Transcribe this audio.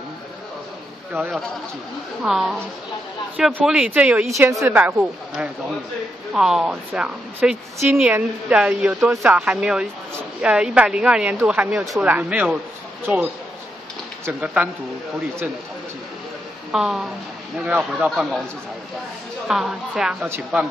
要统计。哦，就埔里镇有1400户。哎，农民。哦，这样，所以今年的有多少还没有？102年度还没有出来。我们没有做整个单独埔里镇的统计。哦。那个要回到办公室才有办法。啊，这样。要请办。